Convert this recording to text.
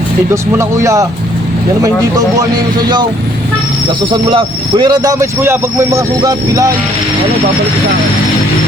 Idos mo na, kuya. Yan naman hindi tubuan niyo sa iyo. Gasusan mo lang. Kuya, damage kuya, pag may mga sugat, pilay. Ano, babalik ko sa akin.